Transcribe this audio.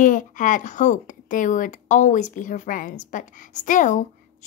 She had hoped they would always be her friends, but still,